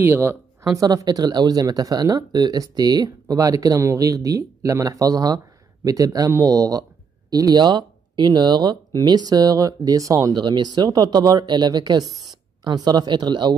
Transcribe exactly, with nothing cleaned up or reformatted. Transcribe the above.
هنصرف être الأول زي ما اتفقنا E S T، وبعد كده mourir دي لما نحفظها بتبقى mort. Il y a une heure mes sœurs descendre. Mes sœurs تعتبر elles avec S، هنصرف être الأول.